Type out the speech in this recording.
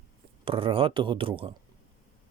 Про рогатого друга.